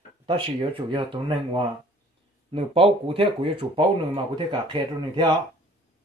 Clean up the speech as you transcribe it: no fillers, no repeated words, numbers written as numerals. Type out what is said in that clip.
Tab sis yuav tsum yog tus neeg uas nws paub kuv thiab kuv yuav tsum paub nws mas kuv thiaj kam qhia rau nws thiab.